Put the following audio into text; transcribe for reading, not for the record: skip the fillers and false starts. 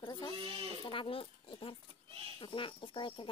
क्रूस है। उसके बाद में इधर अपना इसको।